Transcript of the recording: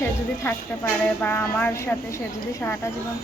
সে যদি থাকতে পারে বা আমার সাথে সে যদি সারাটা জীবন।